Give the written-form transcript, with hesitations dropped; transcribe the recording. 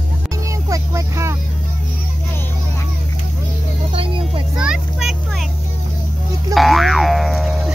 Try niyo yung kwek-kwek ha. Try niyo yung kwek-kwek. So it's kwek kwek. Itlog yun.